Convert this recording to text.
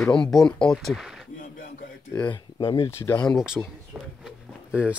Dem don burn all thing. Yeah, na military their handwork so. Yes.